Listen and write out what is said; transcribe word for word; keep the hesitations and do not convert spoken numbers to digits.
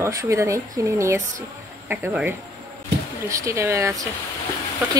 অসুবিধা নেই, কিনে নিয়ে এসেছি একেবারে। বৃষ্টি নেমে গেছে। তো।